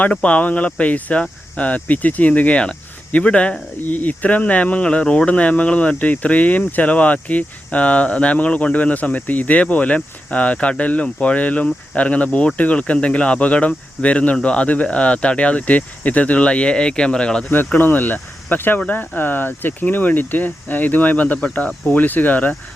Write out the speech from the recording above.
പാവങ്ങളെ പൈസ പിച്ച് ചീന്തുകയാണ്. ഇവിടെ ഇത്തരം നിയമങ്ങൾ, റോഡ് നിയമങ്ങൾ എന്ന് പറഞ്ഞിട്ട് ഇത്രയും ചിലവാക്കി നിയമങ്ങൾ കൊണ്ടുവരുന്ന സമയത്ത് ഇതേപോലെ കടലിലും പുഴയിലും ഇറങ്ങുന്ന ബോട്ടുകൾക്ക് എന്തെങ്കിലും അപകടം വരുന്നുണ്ടോ, അത് തടയാതിട്ട് ഇത്തരത്തിലുള്ള AI ക്യാമറകൾ അത് വെക്കണമെന്നില്ല. പക്ഷെ അവിടെ ചെക്കിങ്ങിന് വേണ്ടിയിട്ട് ഇതുമായി ബന്ധപ്പെട്ട പോലീസുകാരെ